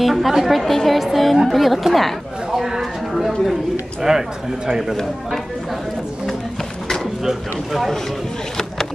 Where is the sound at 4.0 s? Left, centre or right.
Centre.